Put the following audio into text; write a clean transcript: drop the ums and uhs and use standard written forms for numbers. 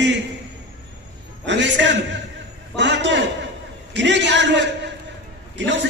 Nga ngeit skhem ba hato kine ki arngut ki nong